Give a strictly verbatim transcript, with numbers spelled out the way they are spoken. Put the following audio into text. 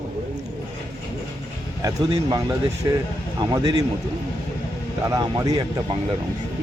এতদিন বাংলাদেশে আমাদেরই মতো, তারা আমারই একটা বাংলার অংশ।